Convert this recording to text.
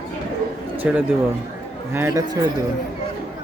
ছেড়ে দেবো। হ্যাঁ, এটা ছেড়ে দেবো।